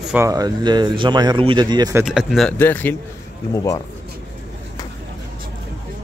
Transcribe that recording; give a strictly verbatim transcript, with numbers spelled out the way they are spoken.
فالجماهير الوداديه في هذه الأثناء داخل المباراة.